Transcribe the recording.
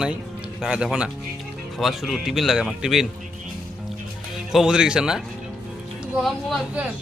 নাই, তা দেখো না, খাবার শুরু, টিফিন লাগে আমার, টিফিন। খুব উতরে গেছে না? গরম খুব আছে।